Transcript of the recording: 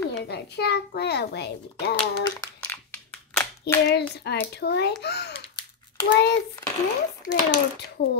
Here's our chocolate. Away we go. Here's our toy. What is this little toy?